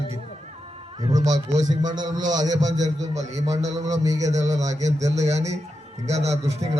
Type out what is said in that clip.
ఇప్పుడు మా కోసిగి మండలంలో అదే పని జరుగుతుంది. మళ్ళీ ఈ మండలంలో మీకే తెలియదు, నాకేం తెలియదు, కానీ ఇంకా నా దృష్టికి.